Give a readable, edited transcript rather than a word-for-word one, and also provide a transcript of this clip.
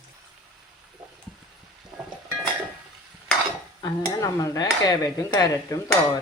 അങ്ങനെ നമ്മളുടെ കാബേജും ക്യാരറ്റും തോരൻ.